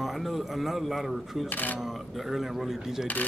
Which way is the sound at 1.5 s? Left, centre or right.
Left.